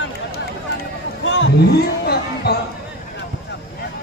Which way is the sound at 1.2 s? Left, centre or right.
Left.